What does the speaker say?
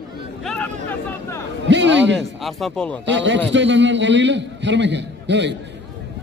Молодец, Arslon polvon, tabriklaymiz. Ortiqcha odamlar olinglar, Karim aka. Давай.